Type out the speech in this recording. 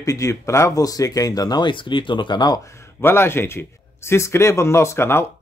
Pedir para você que ainda não é inscrito no canal, vai lá, gente, se inscreva no nosso canal.